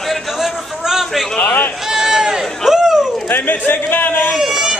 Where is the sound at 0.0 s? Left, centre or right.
Centre.